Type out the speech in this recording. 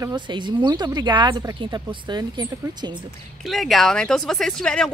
Para vocês. E muito obrigado para quem está postando e quem está curtindo. Que legal, né? Então, se vocês tiverem algum